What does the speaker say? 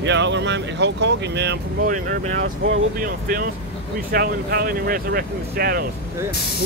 Yeah, I'll remind me, Hulk Hogan, man. I'm promoting Urban House 4. We'll be on films. We shouting, Paladin, and resurrecting the shadows. Yeah.